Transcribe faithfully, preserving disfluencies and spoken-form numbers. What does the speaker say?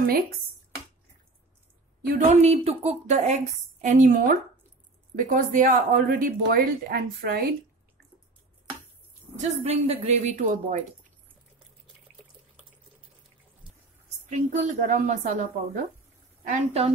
Mix. You don't need to cook the eggs anymore because they are already boiled and fried. Just bring the gravy to a boil. Sprinkle garam masala powder and turn.